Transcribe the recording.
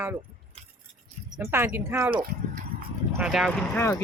ลูก น้ำตาลกินข้าวลูก ดาวกินข้าว